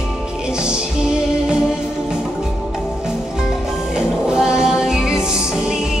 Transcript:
Kiss you, and while you sleep.